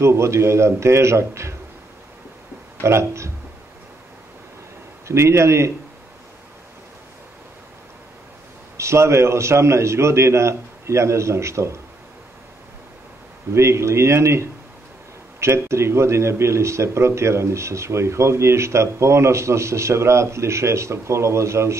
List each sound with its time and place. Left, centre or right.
0.0 s speech: right
2.8 s speech: right
5.0 s speech: right
8.7 s speech: right
13.5 s speech: right